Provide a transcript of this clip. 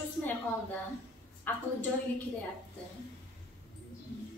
O'smay qoldi. Aqli joyiga kelyapti.